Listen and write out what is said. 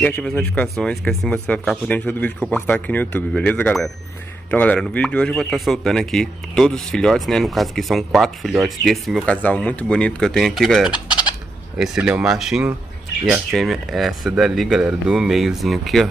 E ative as notificações, que assim você vai ficar por dentro de todo vídeo que eu postar aqui no YouTube, beleza, galera? Então, galera, no vídeo de hoje eu vou estar soltando aqui todos os filhotes, né? No caso aqui são 4 filhotes desse meu casal muito bonito que eu tenho aqui, galera. Esse ali é o machinho e a fêmea é essa dali, galera, do meiozinho aqui, ó.